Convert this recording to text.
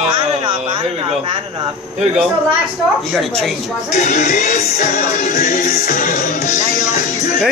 On and off, on and off, on and off. Here we go. The last You gotta change it. Now you lost your.